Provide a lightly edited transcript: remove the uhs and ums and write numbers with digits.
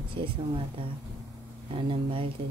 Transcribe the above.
죄송하다 라는 말들이.